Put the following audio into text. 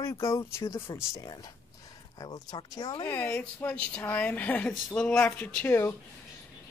We go to the fruit stand. I will talk to y'all later. Okay, it's lunchtime. It's a little after 2.